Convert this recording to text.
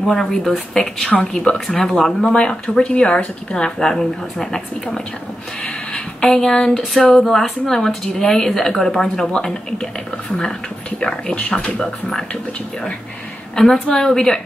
Want to read those thick, chunky books, and I have a lot of them on my October TBR, so keep an eye out for that. I'm going to be posting that next week on my channel. And so the last thing that I want to do today is go to Barnes & Noble and get a book from my October TBR, a chunky book from my October TBR. And that's what I will be doing.